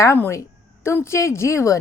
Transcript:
त्यामुळे तुमचे जीवन.